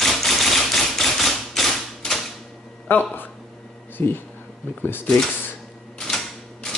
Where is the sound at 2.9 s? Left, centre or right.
Left.